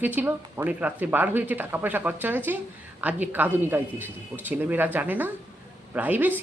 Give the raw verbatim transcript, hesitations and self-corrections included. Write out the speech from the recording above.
ছিল, অনেক রাত্রে বার হয়েছে, টাকা পয়সা খরচা হয়েছে, আজকে কাঁদুনি গাইতে এসেছে। ওর ছেলেমেয়েরা জানে না প্রাইভেসি।